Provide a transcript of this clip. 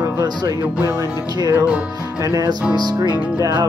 Of us are you willing to kill? And as we screamed out,